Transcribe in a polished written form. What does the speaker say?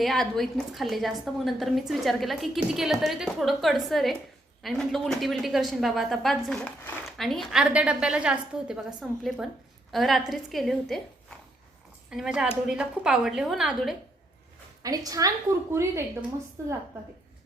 अद्वैतनेच खाल्ले जास्त. मग नंतर मीच विचार केला की किती केलं तरी ते थोडं कडसर आहे आणि म्हटलं उलटी बिलटी करशील बाबा, आता बाद झालं. आणि अर्ध्या डब्याला जास्त होते बघा, संपले पण. रात्रीच केले होते आणि माझ्या आदोडीला खूप आवडले. हो ना आदोडे? आणि छान कुरकुरीत एकदम मस्त लागतात ते.